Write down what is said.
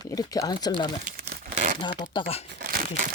이렇게 안 쓰려면 놔뒀다가 이렇게.